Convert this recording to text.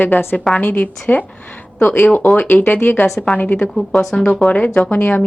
গাছে পানি দিচ্ছে। তো ও এইটা দিয়ে গাছে পানি দিতে খুব পছন্দ করে। যখনই আমি